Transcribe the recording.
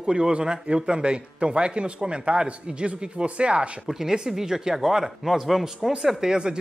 Curioso, né? Eu também. Então vai aqui nos comentários e diz o que que você acha, porque nesse vídeo aqui agora nós vamos com certeza